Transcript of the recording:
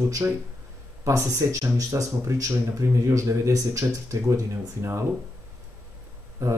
Slučaj, pa se sećam i šta smo pričali, na primjer, još 94. godine u finalu.